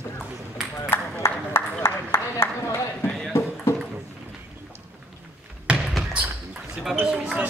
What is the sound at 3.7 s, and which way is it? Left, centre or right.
Music, left.